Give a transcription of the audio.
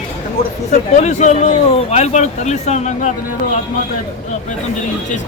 అతను కూడా sir, police వాళ్ళు వాయల్పాడుకు తరలిస్తా ఉండగా అతను ఏదో ఆత్మహత్య ప్రయత్నం జరిగింది.